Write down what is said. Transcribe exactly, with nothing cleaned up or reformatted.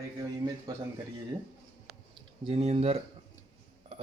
એક ઇમેજ પસંદ કરીએ છીએ, જેની અંદર.